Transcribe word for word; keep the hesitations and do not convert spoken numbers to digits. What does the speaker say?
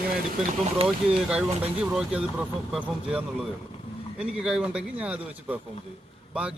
ഇങ്ങനെ ഡിപ്പെൻഡ്. ഇപ്പം ബ്രോയ്ക്ക് കഴിവുണ്ടെങ്കിൽ ബ്രോയ്ക്ക് അത് പെർഫോം ചെയ്യാന്നുള്ളതേ ഉള്ളൂ. എനിക്ക് കഴിവുണ്ടെങ്കിൽ ഞാൻ അത് വെച്ച് പെർഫോം ചെയ്യും. ബാക്കി.